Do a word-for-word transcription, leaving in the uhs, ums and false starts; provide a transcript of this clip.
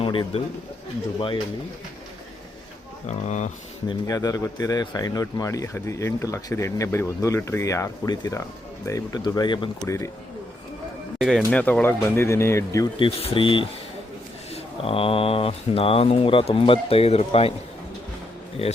ನೋಡಿದ್ದು ದುಬೈಯಲ್ಲಿ. ನಿಮಗೆ ಯಾವ್ದಾದ್ರು ಗೊತ್ತಿದ್ರೆ ಫೈಂಡ್ ಔಟ್ ಮಾಡಿ. ಹದಿ ಎಂಟು ಲಕ್ಷದ ಎಣ್ಣೆ ಬರೀ ಒಂದು ಲೀಟ್ರಿಗೆ ಯಾರು ಕುಡಿತೀರಾ? ದಯವಿಟ್ಟು ದುಬೈಗೆ ಬಂದು ಕುಡೀರಿ. ಈಗ ಎಣ್ಣೆ ತೊಗೊಳಕ್ಕೆ ಬಂದಿದ್ದೀನಿ. ಡ್ಯೂಟಿ ಫ್ರೀ ನಾನ್ನೂರ ತೊಂಬತ್ತೈದು ರೂಪಾಯಿ.